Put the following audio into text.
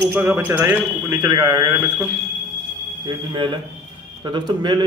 ऊपर का बच्चा था ये, ऊपर नीचे लगाया गया मैं इसको, ये भी मेल है। तो दोस्तों मेल।